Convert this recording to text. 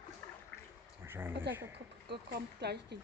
Wahrscheinlich. Da kommt gleich die.